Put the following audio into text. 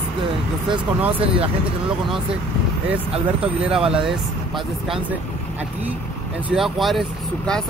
Que ustedes conocen y la gente que no lo conoce es Alberto Aguilera Valadez, paz descanse. Aquí en Ciudad Juárez, su casa.